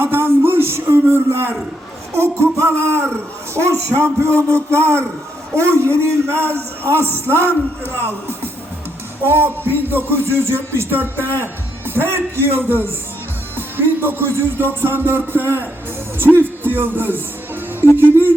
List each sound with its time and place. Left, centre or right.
0.0 s a sound: right
2.1 s a man's voice: right
9.2 s speech: right
13.6 s music: right
15.3 s speech: right